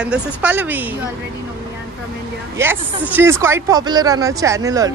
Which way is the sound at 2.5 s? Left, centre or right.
Centre.